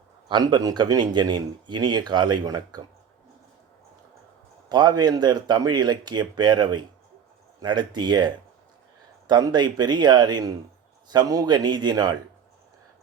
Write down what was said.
அன்பன் கவிநெஞ்சனின் இனிய காலை வணக்கம். பாவேந்தர் தமிழ் இலக்கிய பேரவை நடத்திய தந்தை பெரியாரின் சமூக நீதி நாள்.